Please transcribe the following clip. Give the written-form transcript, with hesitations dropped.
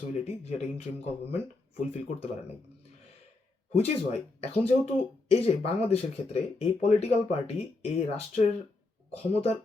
যেটা interim government fulfil করতে পারে নাই। Which is Y এখন যেহেতু এই যে বাংলাদেশের ক্ষেত্রে এই পলিটিক্যাল পার্টি এই রাষ্ট্রের ক্ষমতার।